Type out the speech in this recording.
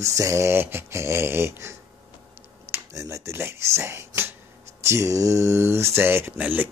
And let the ladies say, juicy. Now lick.